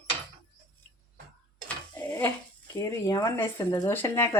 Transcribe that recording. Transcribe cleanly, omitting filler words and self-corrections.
ఏ కీరు ఏమన్నా వేస్తుందా దోశలు నాకు.